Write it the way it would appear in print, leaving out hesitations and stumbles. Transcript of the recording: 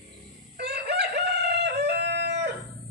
(no speech)